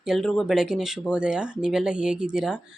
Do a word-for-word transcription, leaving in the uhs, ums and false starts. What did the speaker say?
ಎಲ್ರಿಗೂ ಬೆಳಗಿನ ಶುಭೋದಯ. ನೀವೆಲ್ಲ ಹೇಗಿದ್ದೀರಾ?